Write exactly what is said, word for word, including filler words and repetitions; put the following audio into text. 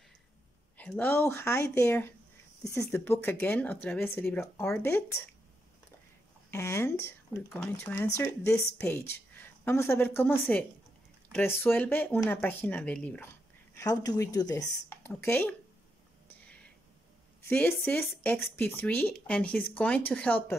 Hello, hi there. This is the book again, otra vez el libro Orbit. And we're going to answer this page. Vamos a ver cómo se resuelve una página del libro. How do we do this? Okay? This is X P three and he's going to help us.